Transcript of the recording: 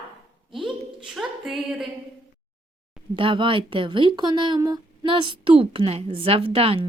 і 4. Давайте виконаємо наступне завдання.